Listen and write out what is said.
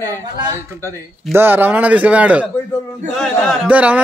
దో Ramana తీసుకుపోయాడు. దో Ramana.